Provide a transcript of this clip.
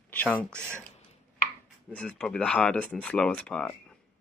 Chunks. This is probably the hardest and slowest part.